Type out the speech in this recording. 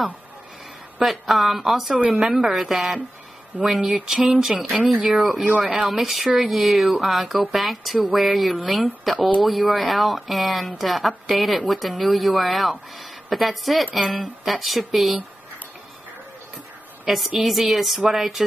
But also remember that when you're changing any URL, make sure you go back to where you linked the old URL and update it with the new URL. But that's it, and that should be as easy as what I just